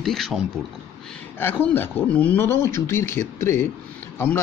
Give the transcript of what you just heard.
সম্পর্ক। এখন দেখো, ন্যূনতম চ্যুতির ক্ষেত্রে আমরা